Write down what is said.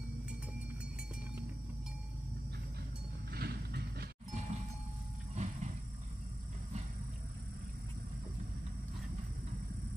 (no speech)